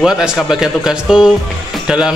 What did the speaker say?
Buat SK bagian tugas itu dalam